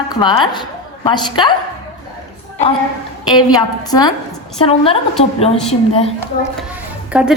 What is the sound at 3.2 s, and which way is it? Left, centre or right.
A woman's voice, centre.